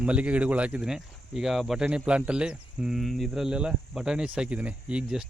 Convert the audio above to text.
ಮಲ್ಲಿಗೆ ಗಿಡಗಳು ಹಾಕಿದ್ದೀನಿ. ಈಗ ಬಟಾಣಿ ಪ್ಲಾಂಟಲ್ಲಿ ಇದರಲ್ಲೆಲ್ಲ ಬಟಾಣಿ ಹಾಕಿದ್ದೀನಿ. ಈಗ ಜಸ್ಟ್.